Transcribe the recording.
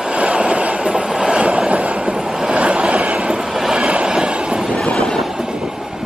(no speech)